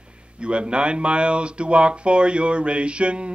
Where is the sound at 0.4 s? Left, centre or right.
Right.